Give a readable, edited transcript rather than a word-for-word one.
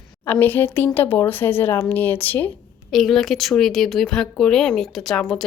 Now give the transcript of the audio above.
আমি এখানে তিনটা বড় সাইজের আম নিয়েছি। এগুলোকে ছুরি দিয়ে দুই ভাগ করে আমি একটা চামচে।